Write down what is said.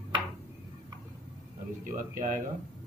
अब इसके बाद क्या आएगा?